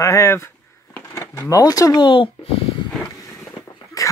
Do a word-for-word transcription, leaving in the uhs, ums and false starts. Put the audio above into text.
I have multiple.